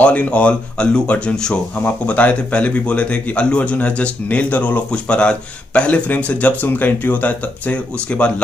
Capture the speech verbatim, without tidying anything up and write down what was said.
All in all Allu Arjun show. हम आपको बताए थे, पहले भी बोले थे कि Allu Arjun has just nailed the role of Pushpa Raj. पहले फ्रेम से जब से उनका एंट्री होता है तब से उसके बाद।